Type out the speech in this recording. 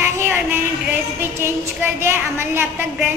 है और मैंने ड्रेस भी चेंज कर दिया है। अमन ने अब तक ड्रेस।